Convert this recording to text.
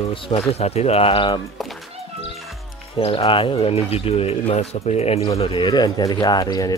उसमा चाहिँ साथीहरू त्यहाँ आयो अनि जुडोमा सबै एनिमलहरू हेऱ्यो। अनि त्यहाँदेखि आएर यहाँनिर।